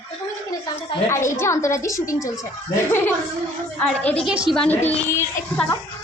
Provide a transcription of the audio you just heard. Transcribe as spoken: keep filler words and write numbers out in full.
আর এই যে অন্তরাদির শুটিং চলছে। আর এদিকে শিবানীদির, একটু তাকাও।